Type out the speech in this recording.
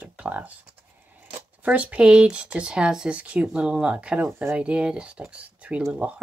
Class. First page just has this cute little cutout that I did. It's like three little